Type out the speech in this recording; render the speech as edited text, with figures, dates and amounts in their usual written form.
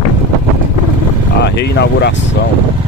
A reinauguração.